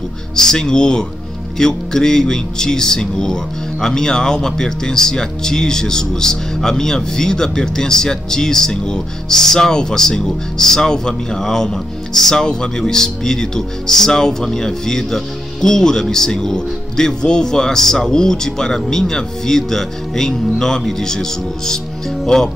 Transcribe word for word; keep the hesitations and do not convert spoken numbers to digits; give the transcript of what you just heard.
Senhor, eu creio em Ti, Senhor. A minha alma pertence a Ti, Jesus. A minha vida pertence a Ti, Senhor. Salva, Senhor. Salva minha alma. Salva meu espírito. Salva minha vida. Cura-me, Senhor. Devolva a saúde para a minha vida, em nome de Jesus. Ó